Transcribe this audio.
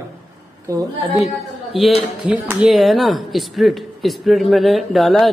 तो अभी ये है ना स्प्रिट मैंने डाला।